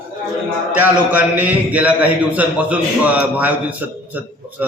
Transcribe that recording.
त्या लोकांनी गेल्या काही दिवसांपासून महायुती.